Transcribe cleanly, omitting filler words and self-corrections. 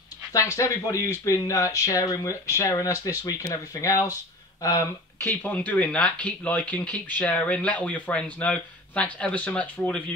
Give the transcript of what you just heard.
Thanks to everybody who's been sharing us this week and everything else. Keep on doing that. Keep liking, keep sharing. Let all your friends know. Thanks ever so much for all of you.